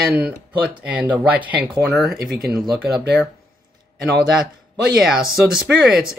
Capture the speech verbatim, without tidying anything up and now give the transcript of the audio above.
And put in the right hand corner if you can look it up there and all that. But yeah, so the spirits.